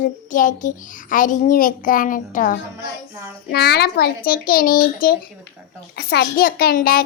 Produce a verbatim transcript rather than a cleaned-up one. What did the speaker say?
വൃത്തിയാക്കി അരിഞ്ഞു വെക്കാണ് കേട്ടോ. നാളെ പുലർച്ചയ്ക്ക് എണീറ്റ് സദ്യയൊക്കെ ഉണ്ടാക്കി.